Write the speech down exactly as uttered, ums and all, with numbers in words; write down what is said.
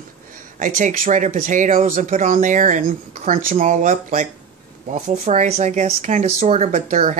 I take shredded potatoes and put on there and crunch them all up like waffle fries, I guess, kind of, sort of, but they're